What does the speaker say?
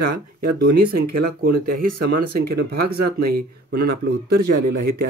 या दोन्ही संख्येला कोणत्याही समान संख्येनं भाग जात नाही, म्हणून आपलं उत्तर जे आलेलं आहे ते.